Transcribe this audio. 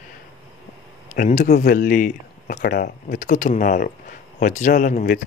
ఎందుకు వెళ్ళి అక్కడ వెతుకుతున్నారు? వజ్రాలను.